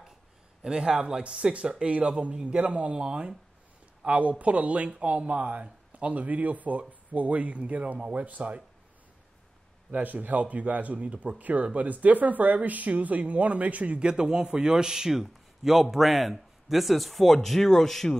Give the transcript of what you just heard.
And they have like 6 or 8 of them. You can get them online. I will put a link on the video for where you can get it on my website. That should help you guys who need to procure it. But it's different for every shoe, so you want to make sure you get the one for your shoe, your brand. This is for Giro shoes.